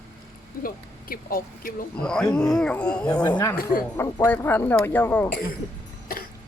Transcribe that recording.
ลงคลิปออกคลิปลง ขึ้นเดี๋ยวมันงานเขา มันปล่อยผ่านแล้วอย่าเว้า